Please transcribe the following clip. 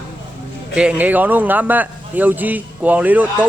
ကဲငယ်ကောင်တို့5မှတ်တရုတ်ကြီးကိုအောင်လေးတို့3